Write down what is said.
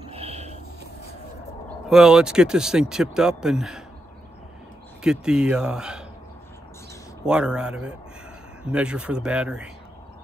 Well, let's get this thing tipped up and get the water out of it. Measure for the battery.